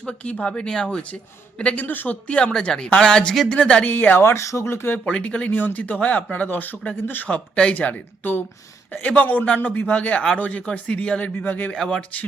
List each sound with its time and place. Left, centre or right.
0.0 s speech: centre
1.8 s speech: left
3.9 s speech: left
4.2 s speech: left
5.0 s speech: centre
5.5 s speech: left
7.3 s speech: centre